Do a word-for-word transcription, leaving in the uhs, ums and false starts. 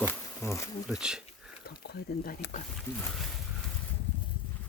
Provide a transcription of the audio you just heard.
어, 그렇지. 더 커야 된다니까.